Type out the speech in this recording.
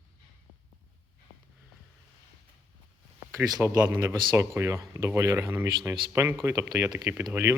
Крісло обладнане високою, доволі ергономічною спинкою, тобто є такий підголівник.